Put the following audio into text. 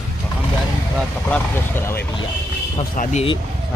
और हम जा रहे हैं थोड़ा कपड़ा प्रेस करावे भैया, सब शादी।